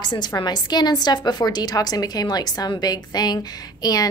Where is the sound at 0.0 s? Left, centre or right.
Left.